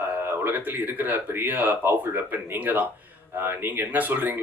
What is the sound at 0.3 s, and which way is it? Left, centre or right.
Speech, right.